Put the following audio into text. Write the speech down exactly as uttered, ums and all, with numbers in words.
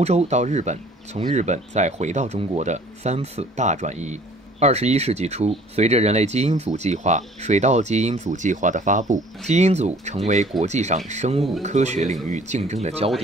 欧洲到日本，从日本再回到中国的三次大转移。二十一世纪初，随着人类基因组计划、水稻基因组计划的发布，基因组成为国际上生物科学领域竞争的焦点。